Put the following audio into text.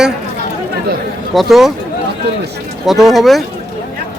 কত কত হবে?